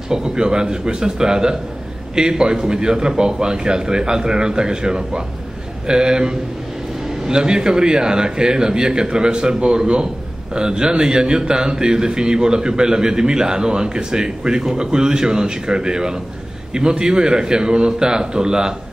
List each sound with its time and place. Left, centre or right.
0.1 s a man's voice: centre